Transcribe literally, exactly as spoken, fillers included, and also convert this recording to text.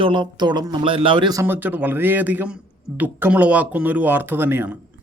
ത്തോളം നമ്മളെല്ലാവരെയും സംബന്ധിച്ചിടത്തോളം വളരെയധികം ദുഃഖമുളവാക്കുന്ന ഒരു വാർത്ത തന്നെയാണ്.